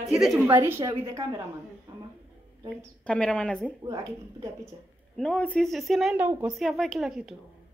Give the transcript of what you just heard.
Sisi tumvalishe with the cameraman. Ama right? Cameraman azi? Huyo akimpiga picha. No, si naenda huko, si avae kila kitu.